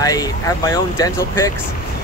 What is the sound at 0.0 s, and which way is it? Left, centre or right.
Speech, centre.